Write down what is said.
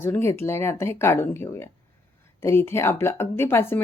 भाजून घेतलं आणि आता हे काढून घेऊया. तर इथे आपलं अगदी 5